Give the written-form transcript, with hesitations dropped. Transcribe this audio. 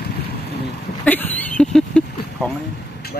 ของนี่